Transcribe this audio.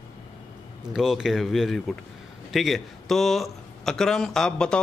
Okay, very good. ठीक है, तो अकरम आप बताओ।